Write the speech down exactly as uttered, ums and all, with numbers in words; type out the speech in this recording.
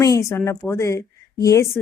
சொன்னபோது இயேசு.